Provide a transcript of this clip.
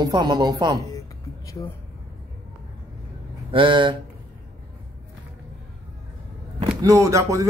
Farm, máa bọ̀ farm. Picture. No, Dàpọ̀ ti.